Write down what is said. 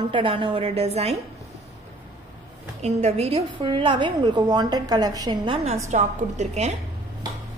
வாண்டடான ஒரு டிசைன். இந்த வீடியோ ஃபுல்லாகவே உங்களுக்கு வாண்டட் கலெக்ஷன் தான் நான் ஸ்டாக் கொடுத்துருக்கேன்.